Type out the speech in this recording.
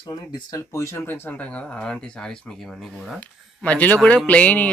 Digital position prints అంటాం కదా, అలాంటి శారీస్ మీకు ఇవన్నీ కూడా. మధ్యలో కూడా ప్లెయిన్.